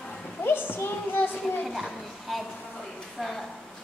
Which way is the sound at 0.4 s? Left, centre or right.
Left.